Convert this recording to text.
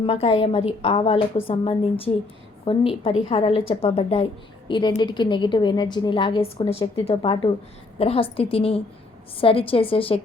నిమ్మకాయ మరియు ఆవాలకు సంబంధించి కొన్ని పరిహారాలు చెప్పబడ్డాయి. ఈ రెండిటికి నెగిటివ్ ఎనర్జీని లాగేసుకునే శక్తితో పాటు గ్రహస్థితిని సరిచేసే శక్తి.